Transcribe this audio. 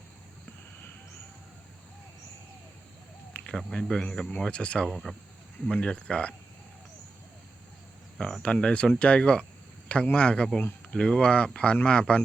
ครับให้เบิ่งกับหมอเช้าๆครับบรรยากาศ ท่านใดสนใจก็ทักมาครับผม หรือว่าผ่านมาผ่าน